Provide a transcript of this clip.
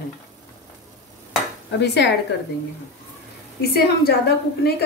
अब इसे ऐड कर देंगे हम। इसे हम ज़्यादा कुक नहीं।